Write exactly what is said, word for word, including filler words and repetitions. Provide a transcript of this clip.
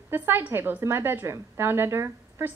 The side tables in my bedroom, found under for